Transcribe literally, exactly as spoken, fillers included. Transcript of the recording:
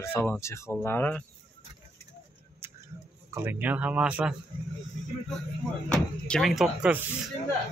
Salon chexollari qilingan hammasi. Ikki ming to'qqiz.